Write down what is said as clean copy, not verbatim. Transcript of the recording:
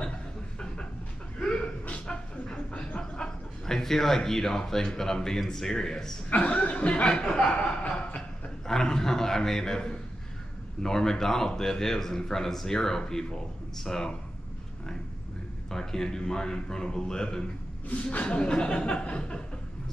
I feel like you don't think that I'm being serious. I don't know. I mean, if Norm Macdonald did his in front of 0 people, so if I can't do mine in front of 11.